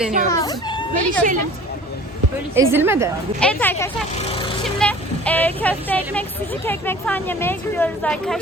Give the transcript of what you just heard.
Eğleniyoruz. Bölüşelim. Ezilme de. Evet arkadaşlar, şimdi köfte ekmek, sucuk ekmek falan yemeye gidiyoruz arkadaşlar.